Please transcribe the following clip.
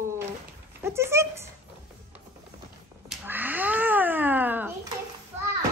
What is it? Wow. This is.